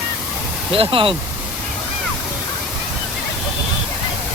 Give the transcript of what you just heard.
Ya, mau.